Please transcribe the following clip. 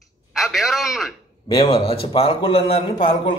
భీమవరం. భీమవరం. అచ్చా, పాలకొల్లు అన్నారని పాలకొల్లు.